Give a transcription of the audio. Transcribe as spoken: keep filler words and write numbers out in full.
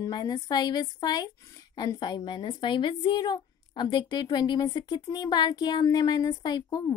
Minus five is five and five minus five is zero. अब देखते हैं twenty में से कितनी बार किया हमने माइनस फाइव को।